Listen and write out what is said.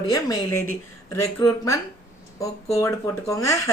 Mail ID recruitment கோடு போட்டுக்கோங்க.